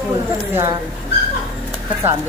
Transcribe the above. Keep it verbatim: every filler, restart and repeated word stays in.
Full vek sia ka chan.